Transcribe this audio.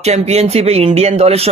চ্যাম্পিয়নশিপে ইন্ডিয়ান দলের।